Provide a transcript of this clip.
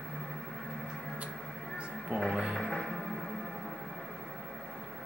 Boy.